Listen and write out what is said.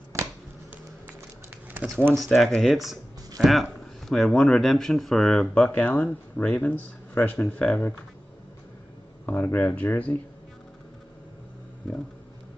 That's one stack of hits. Out. We had one redemption for Buck Allen, Ravens, freshman fabric autographed jersey. Yeah.